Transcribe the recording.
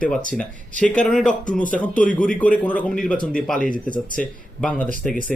পাচ্ছি না। সে কারণে ডক্টর ইউনূস এখন তড়িঘড়ি করে কোনো রকম নির্বাচন দিয়ে পালিয়ে যেতে চাচ্ছে বাংলাদেশ থেকে।